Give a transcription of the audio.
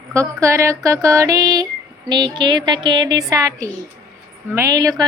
కొక్కరొక్క కోడి నీ కేతకేది సాటి మేలుకొ.